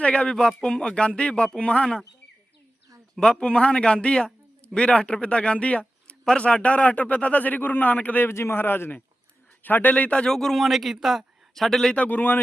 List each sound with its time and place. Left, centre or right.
0.0 s speech: centre
3.2 s a man's voice: centre
11.9 s a man's voice: left